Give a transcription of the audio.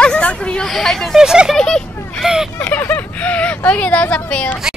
Okay, that was a fail.